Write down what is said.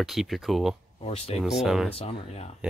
Or keep your cool. Or stay cool in the summer, yeah.